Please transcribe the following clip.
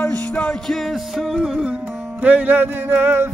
Baştaki sır eyledin.